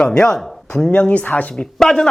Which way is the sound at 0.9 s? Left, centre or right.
Left.